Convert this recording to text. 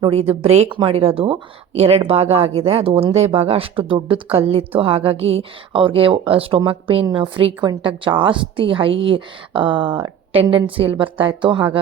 ನೋಡಿ, ಇದು ಬ್ರೇಕ್ ಮಾಡಿರೋದು ಎರಡು ಭಾಗ ಆಗಿದೆ. ಅದು ಒಂದೇ ಭಾಗ, ಅಷ್ಟು ದೊಡ್ಡದು ಕಲ್ಲಿತ್ತು. ಹಾಗಾಗಿ ಅವ್ರಿಗೆ ಸ್ಟೊಮಕ್ ಪೇನ್ ಫ್ರೀಕ್ವೆಂಟಾಗಿ ಜಾಸ್ತಿ ಹೈ ಟೆಂಡೆನ್ಸಿಯಲ್ಲಿ ಬರ್ತಾಯಿತ್ತು. ಹಾಗಾಗಿ.